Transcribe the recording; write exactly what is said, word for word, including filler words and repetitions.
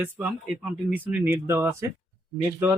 Pump, এই পাম্পটির নিচে net দেওয়া আছে। নেট দেওয়ার।